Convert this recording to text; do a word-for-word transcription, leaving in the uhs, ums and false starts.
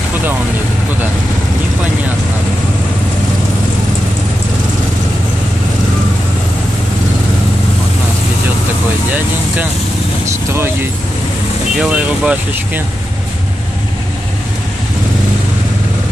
Куда он едет? Куда? Непонятно. Вот нас везет такой дяденька, строгий, в белой рубашечке.